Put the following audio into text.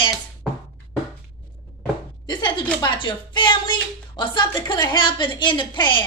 This has to do about your family or something could have happened in the past.